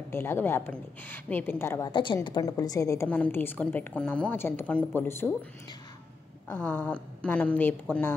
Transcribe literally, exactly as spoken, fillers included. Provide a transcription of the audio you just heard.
పట్టేలాగా వేపండి. వేపిన తర్వాత చింతపండు పులుసు ఏదైతే మనం తీసుకొని పెట్టుకున్నామో ఆ చింతపండు పులుసు మనం వేపుకున్న.